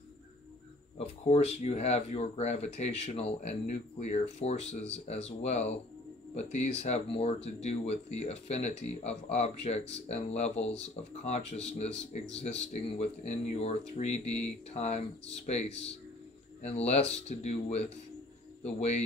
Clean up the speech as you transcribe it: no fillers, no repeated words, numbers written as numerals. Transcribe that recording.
Of course, you have your gravitational and nuclear forces as well, but these have more to do with the affinity of objects and levels of consciousness existing within your 3D time-space, and less to do with the way